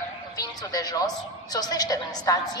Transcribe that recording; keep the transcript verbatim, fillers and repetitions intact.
Vințu de Jos sosește în stație.